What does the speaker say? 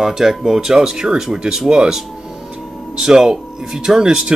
Contact mode, so I was curious what this was. So if you turn this to